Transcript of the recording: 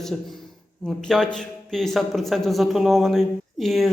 5, 50% затонований. І